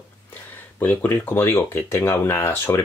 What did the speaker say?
Puede ocurrir, como digo, que tenga una